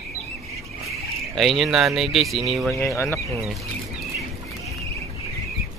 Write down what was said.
Ayun yung nanay guys, iniwan niya yung anak niya.